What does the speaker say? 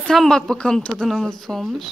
Sen bak bakalım tadına nasıl olmuş.